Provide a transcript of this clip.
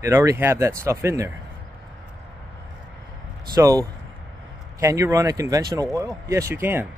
It already had that stuff in there. So, can you run a conventional oil? Yes, you can.